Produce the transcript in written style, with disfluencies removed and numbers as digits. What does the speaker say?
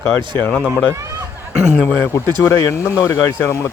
കാഴ്ചയാണ് നമ്മുടെ കുട്ടിച്ചൂര എണ്ണുന്ന ഒരു കാഴ്ചയാണ് നമ്മൾ.